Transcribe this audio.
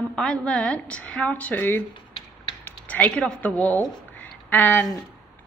I learnt how to take it off the wall and